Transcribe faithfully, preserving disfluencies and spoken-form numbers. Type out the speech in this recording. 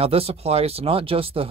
Now this applies to not just the